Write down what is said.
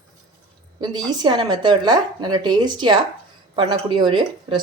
இந்த ஈஸியான மெத்தடில் நல்லா டேஸ்டியாக பண்ணக்கூடிய ஒரு.